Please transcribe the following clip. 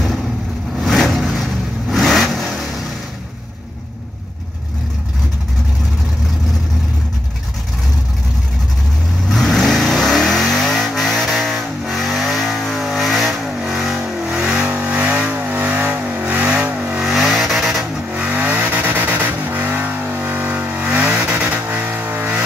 (no speech)